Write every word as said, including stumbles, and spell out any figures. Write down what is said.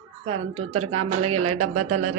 कारण तो तर कामाला गेलाय, डब्बा त्याला.